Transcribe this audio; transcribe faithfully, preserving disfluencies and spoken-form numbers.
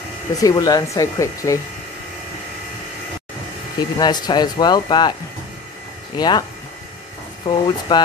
because he will learn so quickly. Keeping those toes well back. Yeah. Forwards, back.